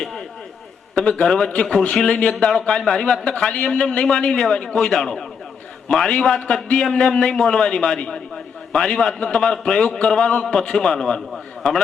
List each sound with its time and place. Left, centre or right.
0.0 s a sound: centre
1.0 s a man's voice: left
1.3 s a man's voice: centre
4.9 s a man's voice: centre